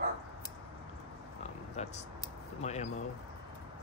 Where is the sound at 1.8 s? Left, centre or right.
Centre.